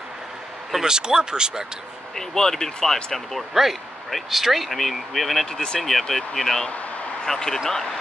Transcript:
From a score perspective. Well, it'd have been fives down the board. Right. Right? Straight. I mean, we haven't entered this in yet, but, you know, how could it not?